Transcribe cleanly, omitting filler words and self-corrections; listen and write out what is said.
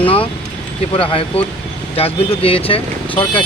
Tripura high court জাজমেন্টও দিয়েছে সরকার।